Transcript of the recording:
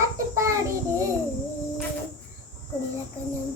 பாட்டு பாடிடு. குடில கொஞ்சம்.